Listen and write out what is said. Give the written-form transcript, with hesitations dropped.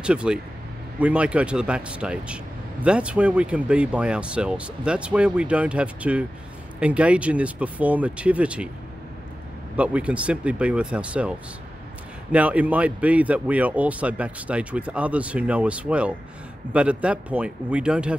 Alternatively, we might go to the backstage. That's where we can be by ourselves. That's where we don't have to engage in this performativity, but we can simply be with ourselves. Now, it might be that we are also backstage with others who know us well, but at that point, we don't have